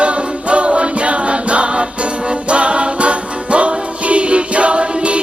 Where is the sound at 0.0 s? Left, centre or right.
Right.